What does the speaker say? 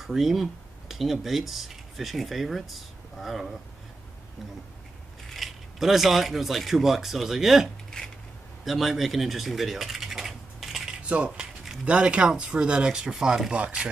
Cream, King of Baits, Fishing Favorites. I don't know. But I saw it and it was like $2, so I was like, yeah, that might make an interesting video. So that accounts for that extra $5.